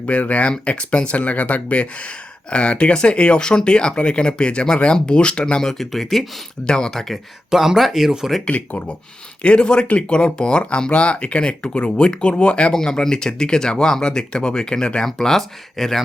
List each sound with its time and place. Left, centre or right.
0.0 s speech: left; by 6.2 s centre
6.7 s speech: centre
7.5 s speech: centre
8.4 s speech: left
12.7 s speech: centre